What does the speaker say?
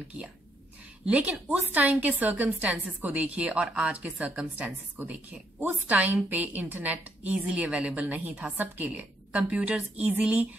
किया। लेकिन उस टाइम के सर्कमस्टेंसेस को देखिए और आज के सर्कमस्टेंसेस को देखिए। उस टाइम पे internet easily available नहीं था सबके लिए, कंप्यूटर्स इजीली।